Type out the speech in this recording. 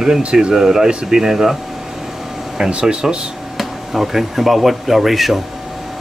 Rinse is rice vinegar and soy sauce. Okay. About what ratio?